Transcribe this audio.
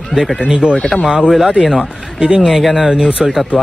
දෙකට නිගෝ එකට මාරු වෙලා තියෙනවා. ඉතින් ඒ ගැන නිවුස් වලටත්.